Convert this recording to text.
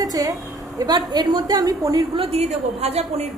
এবার এর মধ্যে আমি পনিরগুলো দিয়ে দেবো, ভাজা পনির।